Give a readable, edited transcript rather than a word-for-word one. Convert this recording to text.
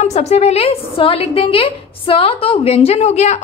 हम सबसे पहले स लिख देंगे, स तो व्यंजन हो गया।